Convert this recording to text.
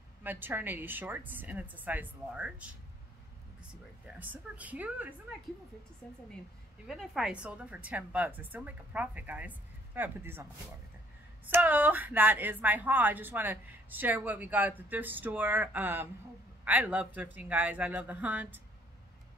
Maternity shorts, and it's a size large. You can see right there. Super cute. Isn't that cute for 50 cents? I mean, even if I sold them for 10 bucks, I still make a profit, guys. So I put these on the floor right there. So that is my haul. I just want to share what we got at the thrift store. I love thrifting, guys. I love the hunt.